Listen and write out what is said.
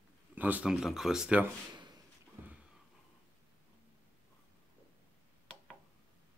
Następna kwestia.